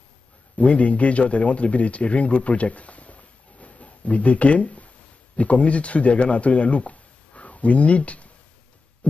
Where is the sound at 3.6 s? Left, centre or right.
Left.